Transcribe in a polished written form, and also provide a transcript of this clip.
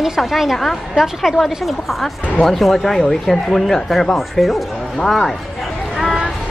你少蘸一点啊，不要吃太多了，对身体不好啊。王天我居然有一天蹲着在这帮我吹肉，我的妈呀！啊。